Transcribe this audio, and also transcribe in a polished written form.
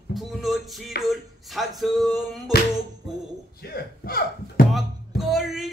분어치를 사서 먹고 막걸리.